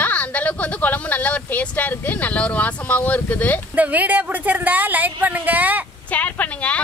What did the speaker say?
அந்த அளவுக்கு வந்து குழம்பு நல்ல ஒரு டேஸ்டா இருக்கு, நல்ல ஒரு வாசமாவும் இருக்குது. இந்த வீடியோ பிடிச்சிருந்தா லைக் பண்ணுங்க, ஷேர் பண்ணுங்க.